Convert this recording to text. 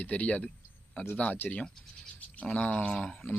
தெரியாது. அதுதான் ஆச்சரியம். ஆனால் நம்ம.